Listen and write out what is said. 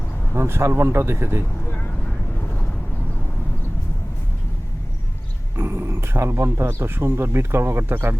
এখন শালবনটাও দেখে দিই। শালবনটা এত সুন্দর, বিট কর্মকর্তা।